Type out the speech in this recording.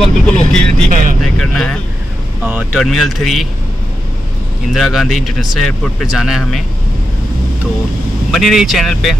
बिल्कुल ओके है, ठीक है। तय करना है और terminal 3 Indira Gandhi international airport पे जाना है हमें, तो बने रहिए चैनल पे।